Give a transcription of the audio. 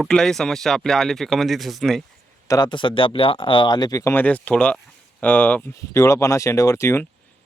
कुठलाही समस्या आपल्या आले पिकामध्ये दिसत नाही. तर आता सध्या आपल्या आले पिकामध्ये थोडा पिवळापणा शेंड्यावरती येऊन.